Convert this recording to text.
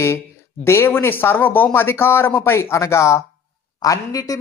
దేవుని సార్వభౌమ అధికారముపై అనగా అన్నిటి.